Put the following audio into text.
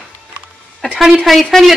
A tiny, tiny, tiny bit.